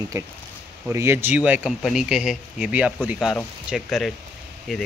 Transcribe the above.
और ये GY company के है, ये भी आपको दिखा रहा हूँ, चेक करें। ये।